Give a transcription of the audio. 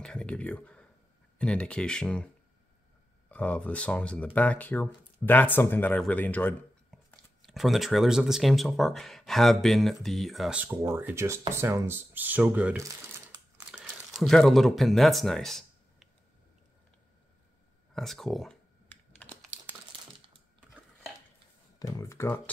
Kind of give you an indication of the songs in the back here. That's something that I really enjoyed from the trailers of this game so far, have been the score. It just sounds so good. We've got a little pin. That's nice. That's cool. Then we've got